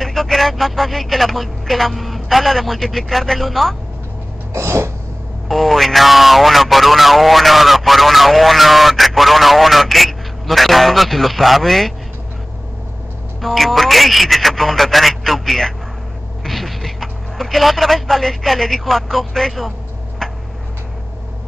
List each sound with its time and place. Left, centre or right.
0.0 s speech: centre
4.6 s a sound: right
5.5 s speech: centre
13.4 s speech: centre